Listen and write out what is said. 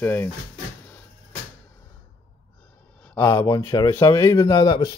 One cherry. So even though that was